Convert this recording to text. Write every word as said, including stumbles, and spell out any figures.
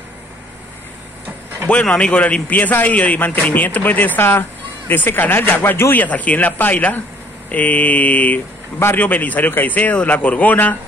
Bueno, amigos, la limpieza y, y mantenimiento pues, de, esta, de este canal de aguas lluvias aquí en La Paila, eh, barrio Belisario Caicedo, La Gorgona.